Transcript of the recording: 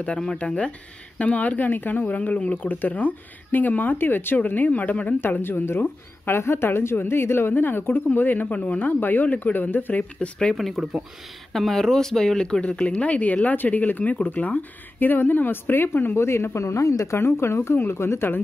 தரமாட்டாங்க. நம்ம ஆர்கானிக்கான உரங்கள் உங்களுக்கு கொடுத்துட்றோம். நீங்கள் மாற்றி வச்ச உடனே மடமடன்னு தழைஞ்சு வந்துடும். அழகாக தழைஞ்சு வந்து இதில் வந்து நாங்கள் கொடுக்கும்போது என்ன பண்ணுவோம்னா பயோ லிக்விடை வந்து ஸ்ப்ரே பண்ணி கொடுப்போம். நம்ம rose bio liquid இருக்கு இல்லைங்களா, இது எல்லா செடிகளுக்குமே கொடுக்கலாம். இதை வந்து நம்ம ஸ்ப்ரே பண்ணும்போது என்ன பண்ணுவோம்னா இந்த கணுவுக்கு உங்களுக்கு வந்து தழைஞ்சு.